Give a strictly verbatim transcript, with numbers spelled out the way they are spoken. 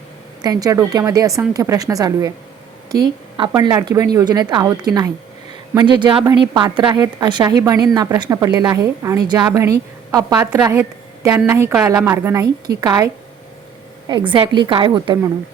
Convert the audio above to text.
त्यांच्या डोक्यामध्ये असंख्य प्रश्न चालू आहे की आपण लाडकी बहीण योजनेत आहोत की नाही. म्हणजे ज्या बहिणी पात्र आहेत अशाही बहिणींना प्रश्न पडलेला आहे आणि ज्या बहिणी अपात्र आहेत त्यांनाही कळायला मार्ग नाही की काय एक्झॅक्टली काय होतं म्हणून.